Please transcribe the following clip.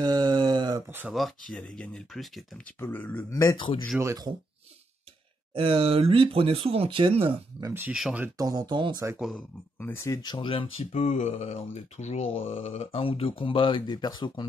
Pour savoir qui allait gagner le plus, qui était un petit peu le maître du jeu rétro. Lui prenait souvent Ken, même s'il changeait de temps en temps. C'est vrai qu'on essayait de changer un petit peu, on faisait toujours un ou deux combats avec des persos qu'on